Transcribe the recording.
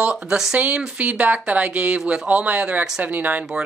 The same feedback that I gave with all my other X79 boards.